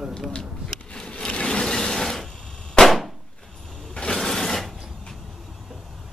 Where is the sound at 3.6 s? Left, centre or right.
Centre.